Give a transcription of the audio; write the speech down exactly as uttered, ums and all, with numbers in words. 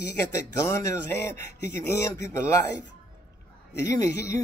He got that gun in his hand. He can end people's life. You need he, you.